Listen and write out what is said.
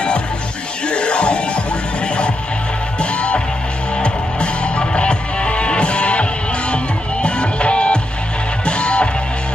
Yeah, who's with me?